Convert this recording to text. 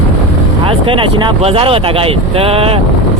आज काय नाशी ना बाजार होता काय तर.